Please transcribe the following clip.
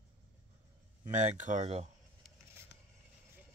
Magcargo.